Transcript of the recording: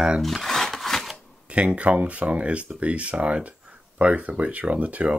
And King Kong Song is the B-side, both of which are on the two